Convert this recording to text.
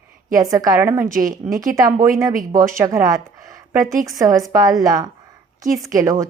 याचं कारण म्हणजे निकी तांबोळीनं बिग बॉसच्या घरात प्रतीक सहजपालला किस केलं होतं.